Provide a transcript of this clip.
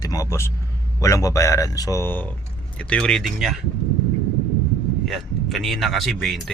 Mga boss. Walang babayaran. So, ito yung reading niya. Yan. Kanina kasi 20.